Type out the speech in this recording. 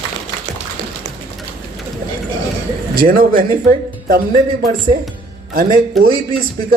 જેનો બેનિફિટ તમને બી મળશે અને કોઈ બી સ્પીકર.